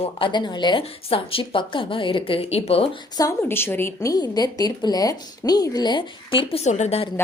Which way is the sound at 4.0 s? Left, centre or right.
Left.